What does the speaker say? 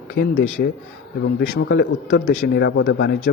দক্ষিণ দেশে এবং গ্রীষ্মকালে উত্তর দেশে নিরাপদে বাণিজ্য।